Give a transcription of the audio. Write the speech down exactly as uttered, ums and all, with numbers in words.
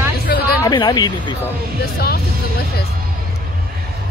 It's really good. I mean, I've eaten it before. The sauce is delicious.